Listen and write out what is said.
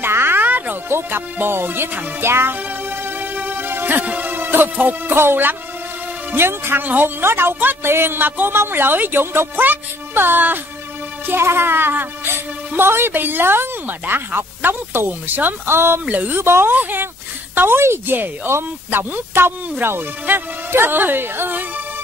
Đã rồi cô cặp bồ với thằng cha. Tôi phục cô lắm. Nhưng thằng Hùng nó đâu có tiền mà cô mong lợi dụng đục khoét. Bà. Cha, mới bị lớn mà đã học đóng tuồng sớm ôm lữ bố hen, tối về ôm đổng công rồi ha. Trời ơi.